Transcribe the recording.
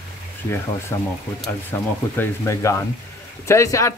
Przyjechał samochód, ale samochód to jest Megane. Cześć.